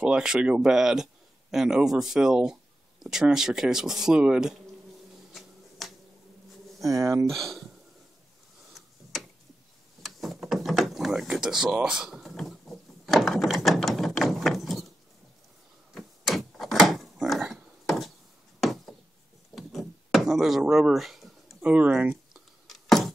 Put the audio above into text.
Will actually go bad and overfill the transfer case with fluid. And I'm gonna get this off. There. Now there's a rubber O-ring.